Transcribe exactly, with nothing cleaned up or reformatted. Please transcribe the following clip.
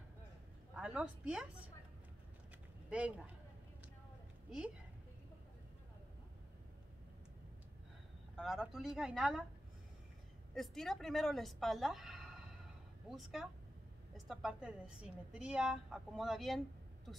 A los pies. Venga. Y agarra tu liga, inhala. Estira primero la espalda. Busca esta parte de simetría. Acomoda bien tus